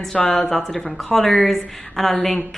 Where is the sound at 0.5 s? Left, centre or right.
Centre.